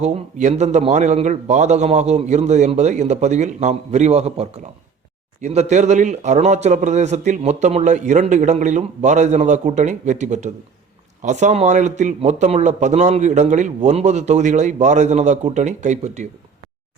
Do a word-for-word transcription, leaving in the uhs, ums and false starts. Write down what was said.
எந்தெந்த மாநிலங்கள் பாதகமாகவும் இருந்தது என்பதை இந்த பதிவில் நாம் விரிவாக பார்க்கலாம். இந்த தேர்தலில் அருணாச்சல பிரதேசத்தில் மொத்தமுள்ள இரண்டு இடங்களிலும் பாரதிய ஜனதா கூட்டணி வெற்றி பெற்றது. அசாம் மாநிலத்தில் மொத்தமுள்ள பதினான்கு இடங்களில் ஒன்பது தொகுதிகளை பாரதிய ஜனதா கூட்டணி கைப்பற்றியது.